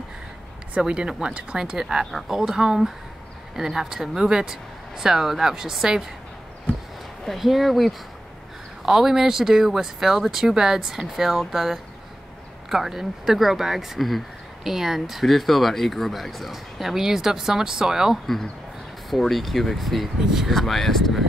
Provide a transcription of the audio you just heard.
So we didn't want to plant it at our old home and then have to move it. So that was just safe. But here all we managed to do was fill the two beds and fill the garden, the grow bags. And we did fill about 8 grow bags though. Yeah, we used up so much soil. 40 cubic feet is my estimate.